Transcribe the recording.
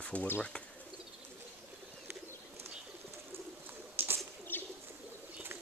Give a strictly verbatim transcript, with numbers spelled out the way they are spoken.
Woodwork.